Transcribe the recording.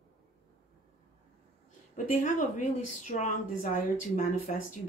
But they have a really strong desire to manifest you.